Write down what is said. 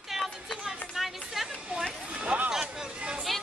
297 points. Wow. In